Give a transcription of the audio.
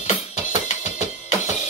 (no speech)